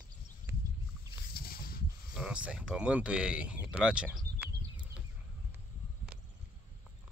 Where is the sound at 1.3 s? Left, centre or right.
Left.